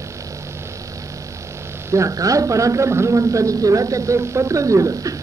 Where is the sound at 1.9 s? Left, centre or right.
Right.